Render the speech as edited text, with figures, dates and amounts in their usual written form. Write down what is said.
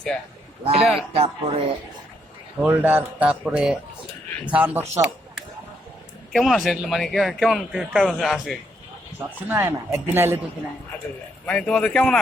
Light, তারপরে holder, তারপরে sound box সব। কেমন আসে, মানে কেমন আসে? সবসময় আয় না, একদিন আইলে দুদিন আয়। আচ্ছা, মানে তোমাদের কেমন?